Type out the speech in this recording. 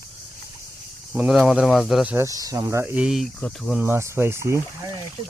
বন্ধুরা, আমাদের মাছ ধরা শেষ। আমরা এই কতক্ষণ মাছ পাইছি।